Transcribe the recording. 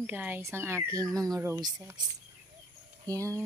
Guys, ang aking mga roses. Yan.